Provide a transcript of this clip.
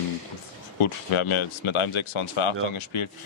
Gut, wir haben ja jetzt mit einem Sechser und zwei Achtern gespielt.